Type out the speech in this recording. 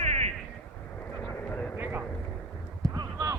Venga.